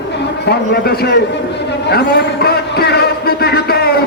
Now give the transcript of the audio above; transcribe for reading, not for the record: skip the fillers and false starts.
বাংলাদেশে এমন কয়েকটি রাজনৈতিক দল।